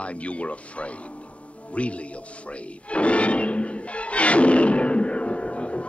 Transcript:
You were afraid, really afraid.